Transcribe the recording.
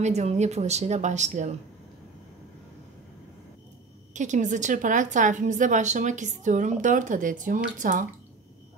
Videonun yapılışıyla başlayalım. Kekimizi çırparak tarifimize başlamak istiyorum. 4 adet yumurta.